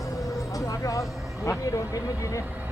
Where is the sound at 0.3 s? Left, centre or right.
Left.